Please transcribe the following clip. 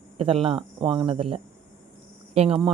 இதெல்லாம் வாங்கினதில்ல. எங்கள் அம்மா.